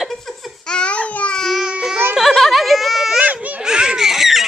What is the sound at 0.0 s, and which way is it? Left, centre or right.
Babbling, centre.